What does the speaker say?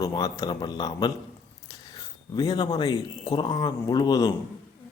மாத்திரமல்லாமல் வேதமறை குர்ஆன் முழுவதும்.